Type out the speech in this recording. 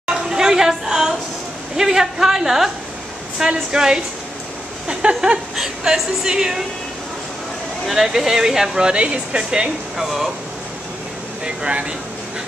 Here we have Kyla. Kyla's great. Nice to see you. And over here we have Roddy, he's cooking. Hello. Hey, Granny.